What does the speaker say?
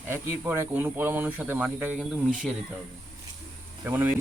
একের পর এক অণুপরমাণুর সাথে মাটিটাকে কিন্তু মিশিয়ে দিতে হবে। যেমন আমি।